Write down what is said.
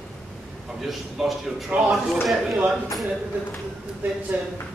I've just lost your train of thought. Just about, you know, that.